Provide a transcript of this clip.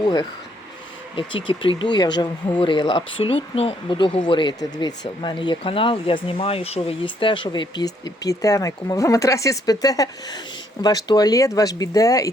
Як тільки прийду, я вже вам говорила. Абсолютно буду говорити. Дивіться, в мене є канал, я знімаю, що ви їсте, що ви п'єте, на якому ви матрасі спите, ваш туалет, ваш біде. І